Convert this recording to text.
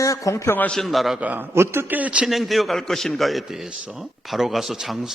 공평하신 나라가 어떻게 진행되어 갈 것인가에 대해서 바로 가서.